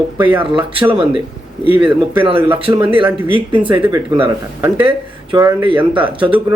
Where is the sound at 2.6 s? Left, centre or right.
Right.